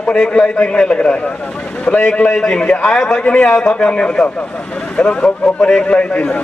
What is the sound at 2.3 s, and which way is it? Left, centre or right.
Speech, centre.